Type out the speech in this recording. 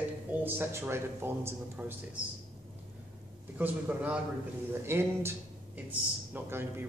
All saturated bonds in the process. Because we've got an R group at either end, it's not going to be